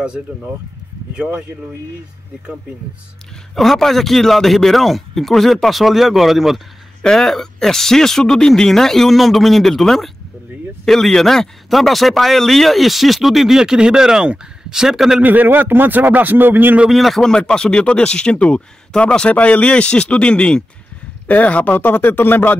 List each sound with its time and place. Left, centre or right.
1.1 s speech: right
3.5 s speech: centre
7.0 s speech: centre
15.2 s a man's voice: right
16.9 s speech: centre
17.3 s speech: centre
21.3 s speech: left
21.7 s speech: left